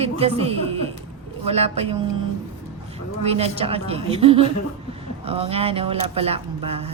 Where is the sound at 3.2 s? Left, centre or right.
Centre.